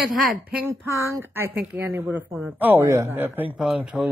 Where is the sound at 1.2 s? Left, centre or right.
Right.